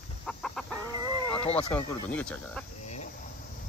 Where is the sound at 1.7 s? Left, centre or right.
Centre.